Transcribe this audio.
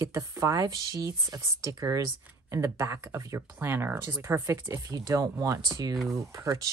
Get the 5 sheets of stickers in the back of your planner, which is perfect if you don't want to purchase.